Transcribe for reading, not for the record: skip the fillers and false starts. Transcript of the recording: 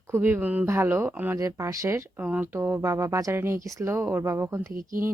খুবই ভালো আমাদের পাশের। তো বাবা বাজারে নিয়ে গেছিলো, ওর বাবা ওখান থেকে কিনে।